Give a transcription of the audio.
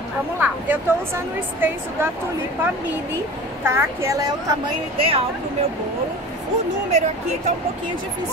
Vamos lá, eu tô usando o stencil da Tulipa Mini, tá? Que ela é o tamanho ideal pro meu bolo. O número aqui tá um pouquinho difícil.